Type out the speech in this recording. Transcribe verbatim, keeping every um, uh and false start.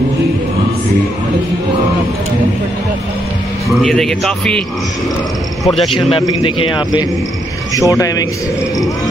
ये देखिए काफ़ी प्रोजेक्शन मैपिंग देखिए यहाँ पे, शो टाइमिंग्स।